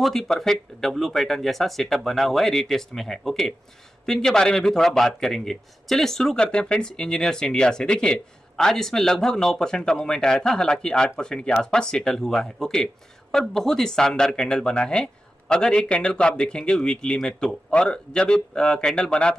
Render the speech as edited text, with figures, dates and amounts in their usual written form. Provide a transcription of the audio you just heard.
बहुत ही perfect W pattern जैसा setup बना हुआ है, रीटेस्ट में है। ओके, तो इनके बारे में भी थोड़ा बात करेंगे। चलिए शुरू करते हैं फ्रेंड्स इंजीनियर्स इंडिया से। देखिए आज इसमें लगभग 9% का मूवमेंट आया था, हालांकि 8% के आसपास सेटल हुआ है। ओके, और बहुत ही शानदार कैंडल बना है। अगर एक कैंडल को आप देखेंगे वीकली में तो, और जब ये कैंडल बना था।